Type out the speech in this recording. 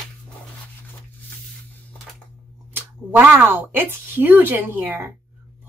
Wow, it's huge in here.